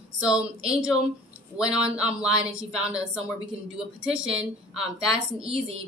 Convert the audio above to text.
So Angel went online and she found us somewhere we can do a petition fast and easy.